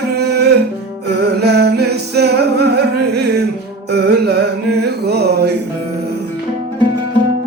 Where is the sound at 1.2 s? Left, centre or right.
Right.